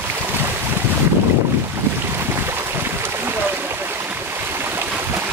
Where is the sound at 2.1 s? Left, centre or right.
Right.